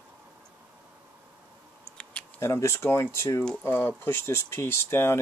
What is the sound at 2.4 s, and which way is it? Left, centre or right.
Speech, left.